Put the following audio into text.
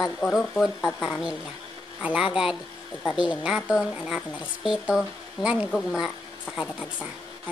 Pag-urupod, pagparamilya. Alagad, igpabilin naton an aton respeto ngan gugma sa kada tagsa.